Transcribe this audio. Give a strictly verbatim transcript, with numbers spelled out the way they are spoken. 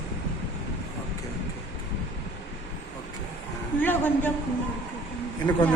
Okay okay okay. உள்ள கொஞ்சம் புண்ணு இருக்கு. இன்னும் கொஞ்சம்.